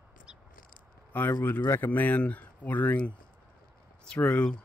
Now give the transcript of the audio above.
I would recommend ordering through